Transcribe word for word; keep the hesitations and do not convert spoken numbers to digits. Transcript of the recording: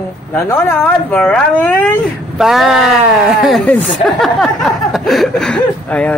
Nanonood, maraming fans! Ayan.